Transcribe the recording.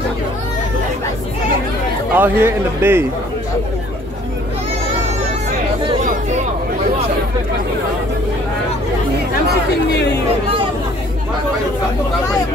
Out here in the bay. I'm sitting near you.